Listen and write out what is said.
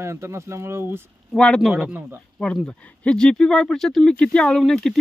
यंत्रणा नसल्यामुळे ऊस वाढत नव्हता. वाढत नव्हता. वाढत नव्हता. हे GP बायोफर्टच्या तुम्ही किती आळवण्या, किती?